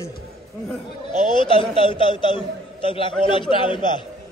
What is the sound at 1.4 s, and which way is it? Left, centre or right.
A man's voice, centre.